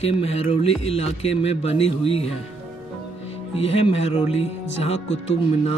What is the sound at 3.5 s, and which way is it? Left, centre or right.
Speech, left.